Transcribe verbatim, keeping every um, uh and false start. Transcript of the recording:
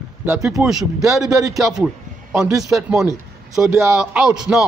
That people should be very, very careful on this fake money. So they are out now.